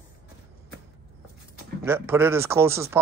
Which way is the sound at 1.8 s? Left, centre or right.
Centre.